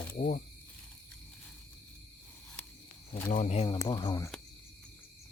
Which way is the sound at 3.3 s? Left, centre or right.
Left.